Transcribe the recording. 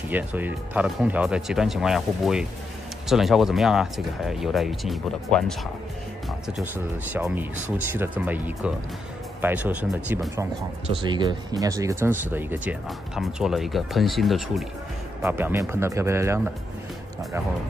体验，所以它的空调在极端情况下会不会制冷效果怎么样啊？这个还有待于进一步的观察啊。这就是小米苏7的这么一个白车身的基本状况，这是一个应该是一个真实的一个件啊，他们做了一个喷锌的处理，把表面喷得漂漂亮亮的啊，然后。